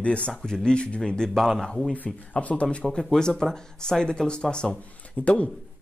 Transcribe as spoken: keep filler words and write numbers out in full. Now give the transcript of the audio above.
Saco de lixo, de vender bala na rua, enfim, absolutamente qualquer coisa para sair daquela situação. Então,